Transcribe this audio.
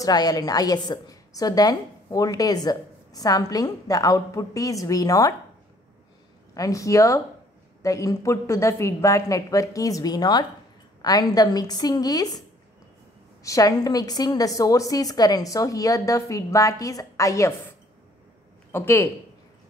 రాయాలండి, IS. So then voltage sampling, the output is V naught, and here the input to the feedback network is V naught, and the mixing is shunt mixing, the source is current. So here the feedback is IF. Okay.